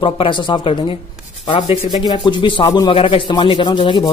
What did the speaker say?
Proper ऐसा साफ कर देंगे। और आप देख सकते हैं कि मैं कुछ भी साबुन वगैरह का इस्तेमाल नहीं कर रहा हूँ, जैसा कि बहुत।